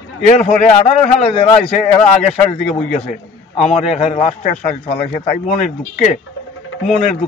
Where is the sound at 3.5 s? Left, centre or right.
Left.